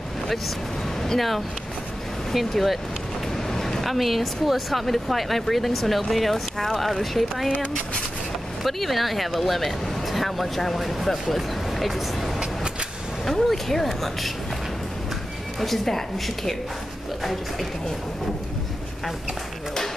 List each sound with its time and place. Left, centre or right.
2.3 s speech: centre
3.4 s speech: centre
8.6 s speech: centre
15.6 s speech: centre
17.2 s speech: centre